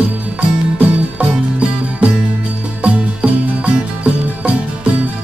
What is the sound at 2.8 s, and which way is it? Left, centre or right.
Music, right.